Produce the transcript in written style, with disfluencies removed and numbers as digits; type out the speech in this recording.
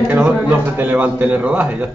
Que no se te levante en el rodaje, ya.